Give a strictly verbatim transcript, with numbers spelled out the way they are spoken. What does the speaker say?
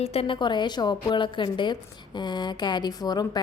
ഇതിൽ തന്നെ കുറേ ഷോപ്പുകളൊക്കെ ഉണ്ട്. കാരിഫോറും.